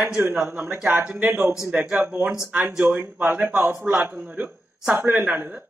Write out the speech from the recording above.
And joint, അത് നമ്മുടെ കാറ്റിന്റെയും ഡോഗ്സിന്റെ ഒക്കെ bones and joint വളരെ പവർഫുൾ ആക്കുന്ന ഒരു സപ്ലിമെന്റ് ആണിത്.